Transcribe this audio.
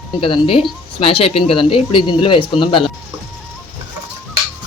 కదండి, స్మాష్ అయిపోయింది కదండి. ఇప్పుడు ఇది ఇందులో వేసుకుందాం బెల్లం.